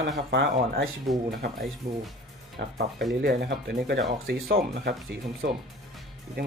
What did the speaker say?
นะครับ ฟ้าอ่อน ice blue นะครับ ice blue ครับปรับไปเรื่อยๆนะครับ ตัวนี้ก็จะออกสีส้มนะครับ สีส้มๆ สี